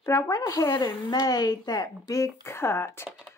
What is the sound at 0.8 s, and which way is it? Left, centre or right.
Speech, left.